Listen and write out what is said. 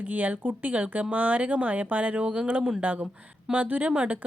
നൽകിയാൽ കുട്ടികൾക്ക് മാരകമായ പല രോഗങ്ങളും ഉണ്ടാകും. മധുരമടക്കം.